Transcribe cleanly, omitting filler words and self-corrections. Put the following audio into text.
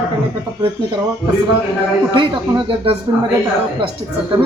करण्याकरता प्रयत्न करावा. कचरा कुठेही टाकू नका, डस्टबिनमध्ये टाकावा, प्लास्टिकचा कमी.